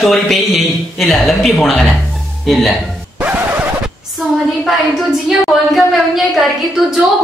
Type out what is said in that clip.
चोरी पेई गेई, एह् लै, लगी पेई पौना कन्नै, एह् लै। सॉरी भाई, तू जि'यां बोलगा मैं उ'यां ही करगी, तू जो।